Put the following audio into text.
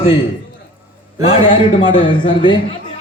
மாடு யார் வீட்டு மாடு சாரதி?